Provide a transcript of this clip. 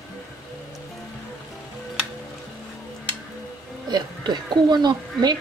Evo, to je kuvano.